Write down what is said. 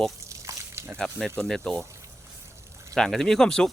กนะครับ ในตนในโต ช้างก็สิมีความสุข